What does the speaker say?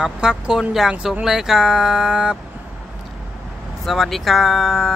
ขอบพระคุณอย่างสูงเลยครับ สวัสดีครับ